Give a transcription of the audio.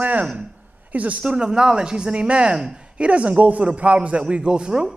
He's a student of knowledge. He's an imam. He doesn't go through the problems that we go through.